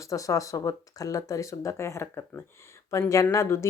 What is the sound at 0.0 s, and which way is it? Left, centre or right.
A woman's voice, left.